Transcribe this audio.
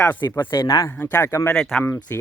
90%นะทั้งชาติก็ไม่ได้ทำสี